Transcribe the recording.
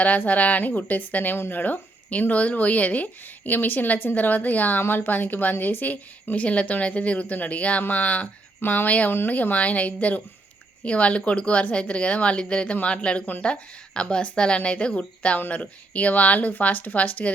సరా సరా అని కుట్టేస్తూనే ఉన్నాడు. ఇన్ని రోజులు పోయేది. ఇక మిషన్లు వచ్చిన తర్వాత ఇక అమలు పనికి బంద్ చేసి మిషన్లతోనైతే తిరుగుతున్నాడు. ఇక మా మామయ్య ఇక మా ఆయన ఇద్దరు, ఇక వాళ్ళు కొడుకు వరుస అవుతారు కదా, వాళ్ళిద్దరు అయితే మాట్లాడుకుంటా ఆ బస్తాలన్నీ అయితే కుట్టుతూ ఉన్నారు. ఇక వాళ్ళు ఫాస్ట్ ఫాస్ట్గా.